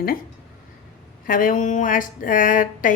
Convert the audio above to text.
હવે હું આ.